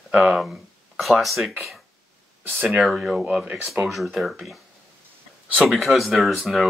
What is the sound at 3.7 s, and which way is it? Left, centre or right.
Speech, centre.